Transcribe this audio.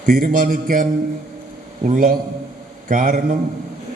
തീരുമാനിക്കാൻ ഉള്ള കാരണം.